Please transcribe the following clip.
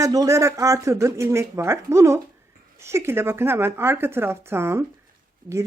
Dolayarak artırdığım ilmek var. Bunu şu şekilde bakın hemen arka taraftan giriyorum.